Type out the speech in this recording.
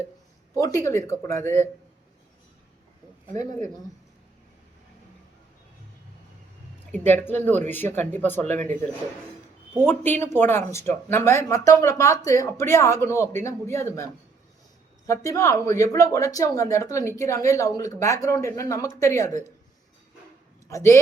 போட்டிகள் இருக்கக்கூடாது. அதே மாதிரி இந்த இடத்துல இருந்து ஒரு விஷயம் கண்டிப்பா சொல்ல வேண்டியது இருக்கு. போட்டின்னு போட ஆரம்பிச்சிட்டோம். நம்ம மற்றவங்கள பார்த்து அப்படியே ஆகணும் அப்படின்னா முடியாது மேம். சத்தியமா அவங்க எவ்வளவு உழைச்சி அவங்க அந்த இடத்துல நிக்கிறாங்க, இல்லை அவங்களுக்கு பேக்ரவுண்ட் என்னன்னு நமக்கு தெரியாது. அதே.